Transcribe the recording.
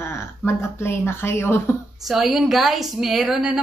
Mag-apply na kayo. So, ayun guys, meron na.